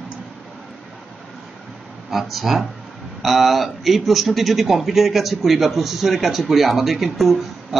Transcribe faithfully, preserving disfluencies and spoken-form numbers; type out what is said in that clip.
আচ্ছা, এই প্রশ্নটি যদি কম্পিউটারের কাছে করি বা প্রসেসরের কাছে করি, আমাদের কিন্তু